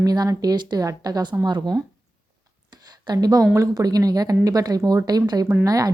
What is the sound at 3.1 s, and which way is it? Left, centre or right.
A woman's voice, right.